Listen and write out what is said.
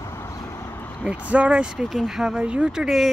It's Zohra speaking. How are you today?